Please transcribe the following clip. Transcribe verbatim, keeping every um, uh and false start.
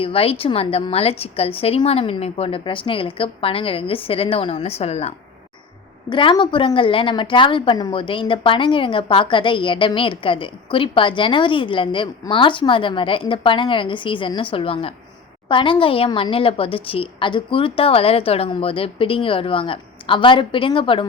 வயிற்று மந்தம், மலச்சிக்கல், செரிமானமின்மை போன்ற பிரச்சனைகளுக்கு பனங்கிழங்கு சிறந்த உணவுன்னு சொல்லலாம். கிராமப்புறங்களில் நம்ம ட்ராவல் பண்ணும்போது இந்த பனங்கிழங்கை பார்க்காத இடமே இருக்காது. குறிப்பாக ஜனவரியிலேருந்து மார்ச் மாதம் வரை இந்த பனங்கிழங்கு சீசன்னு சொல்லுவாங்க. பனங்காயை மண்ணில் புதைச்சி அது குருத்தாக வளர தொடங்கும் போது பிடுங்கி வருவாங்க. அவ்வாறு பிடுங்கப்படும்.